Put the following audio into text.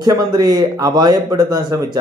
മുഖ്യമന്ത്രിയെ അപായപ്പെടുത്താൻ ശ്രമിച്ച.